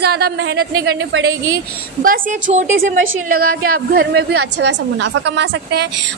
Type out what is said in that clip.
ज़्यादा मेहनत नहीं करनी पड़ेगी, बस ये छोटी सी मशीन लगा के आप घर में भी अच्छा खासा मुनाफा कमा सकते हैं।